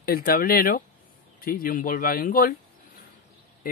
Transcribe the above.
El tablero, ¿sí?, de un Volkswagen Gol.